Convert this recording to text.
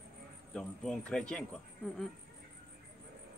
D'un bon chrétien, quoi.